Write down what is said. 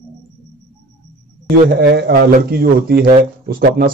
जो है लड़की जो होती है उसको अपना।